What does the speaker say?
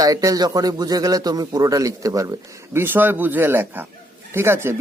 Title যখনই বুঝে গেলে তুমি পুরোটা লিখতে পারবে। বিষয় বুঝে লেখা, ঠিক আছে।